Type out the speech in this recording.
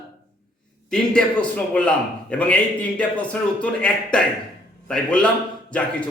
তিনটে প্রশ্ন বললাম এবং এই তিনটে প্রশ্নের উত্তর একটাই, তাই বললাম যা কিছু।